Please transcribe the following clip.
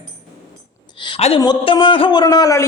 அது மொத்தமாக ஒரு நாள்.